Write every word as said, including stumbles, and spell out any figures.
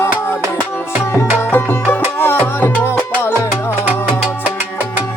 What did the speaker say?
রে দোষী না, আমার কপালে আছে।